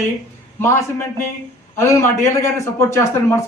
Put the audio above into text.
మా సిమెంట్ని, అదే మా డీలర్ గారిని సపోర్ట్ చేస్తారని మనసు.